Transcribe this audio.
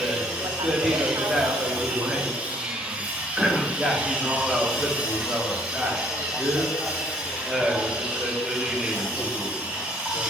เพื่อที่เราจะได้เอาไปดูให้ ญาติพี่น้องเราเพื่อนฝูงเราได้หรือ นี่พูดอยู่